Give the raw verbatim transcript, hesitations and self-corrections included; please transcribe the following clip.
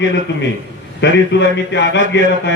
गेलं तुम्ही, तरी सुद्धा मी ते आघात घ्यायला तयार.